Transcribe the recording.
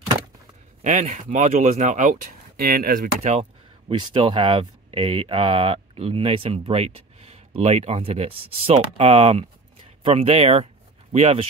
And module is now out, and as we can tell, we still have a nice and bright light onto this. So from there, we have a